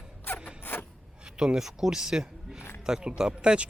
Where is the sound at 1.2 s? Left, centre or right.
Centre.